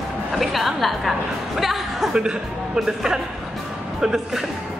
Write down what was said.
Tapi sekarang nggak kan? Udah. Udah, pedes kan? Pedes kan?